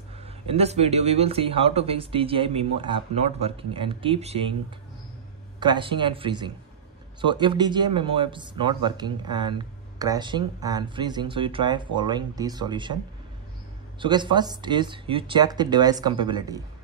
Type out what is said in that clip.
In this video we will see how to fix DJI Mimo app not working and keep showing crashing and freezing. So if DJI Mimo app is not working and crashing and freezing, so you try following this solution. So guys, first is you check the device compatibility.